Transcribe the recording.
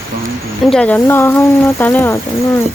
Nco cov no hoob no tas li os, cov no.